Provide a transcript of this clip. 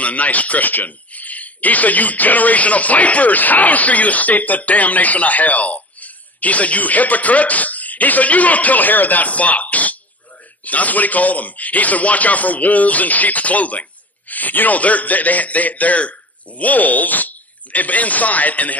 A nice Christian. He said, you generation of vipers, how shall you escape the damnation of hell? He said, you hypocrites. He said, you don't tell Herod that fox. That's what he called them. He said, watch out for wolves in sheep's clothing. You know, they're wolves inside, and they